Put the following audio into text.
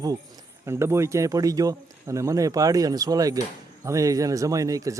અને ડબ્બો ક્યાંય પડી ગયો અને મને પાડી અને સોલાઈ ગઈ. હવે જેને જમાઈને કે.